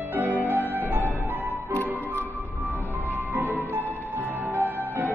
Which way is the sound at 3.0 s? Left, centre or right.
Right.